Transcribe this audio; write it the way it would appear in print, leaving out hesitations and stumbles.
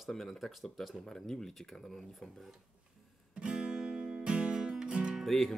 Staat met een tekst op, dat is nog maar een nieuw liedje, ik kan dat nog niet van buiten. Regen.